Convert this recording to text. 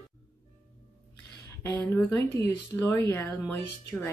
And we're going to use L'Oreal Moisturizer.